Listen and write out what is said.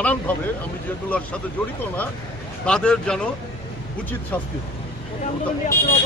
নানানভাবে আমি যেগুলোর সাথে জড়িত না, তাদের যেন উচিত শাস্তি হয়।